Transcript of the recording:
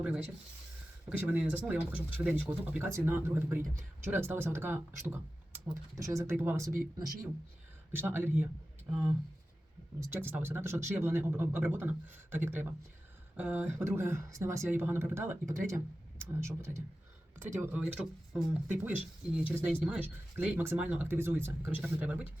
Добрий вечір. Поки що ви не заснули, я вам покажу швиденько одну аплікацію на друге підборіддя. Вчора сталася така штука. От, те, що я затейпувала собі на шию, пішла алергія. Як це сталося? Да? Те, що шия була не обработана так, як треба. По-друге, снялася, я її погано пропитала. І по-третє, що по-третє? По-третє, якщо тейпуєш і через день знімаєш, клей максимально активізується. Коротше, так не треба робити.